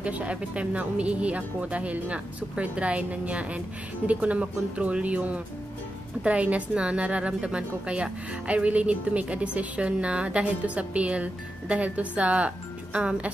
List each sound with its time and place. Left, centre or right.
0.0 s a woman's voice: centre